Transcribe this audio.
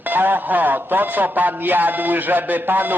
Ho, ho, to co pan jadł, żeby panu